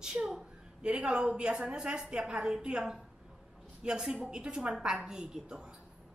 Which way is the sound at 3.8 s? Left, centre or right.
Centre.